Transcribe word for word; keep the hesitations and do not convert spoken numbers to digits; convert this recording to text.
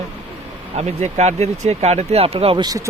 আমি যে কার্ড দিয়ে দিচ্ছি, এই কার্ডেতে আপনারা অবশ্যই।